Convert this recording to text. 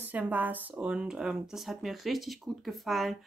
Bisschen was und das hat mir richtig gut gefallen.